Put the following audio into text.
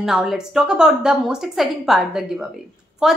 Now let's talk about the most exciting part, the giveaway. For